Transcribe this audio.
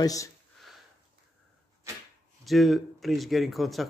Do please get in contact.